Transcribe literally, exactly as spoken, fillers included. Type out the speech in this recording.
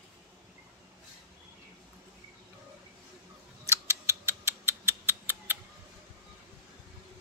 (no speech)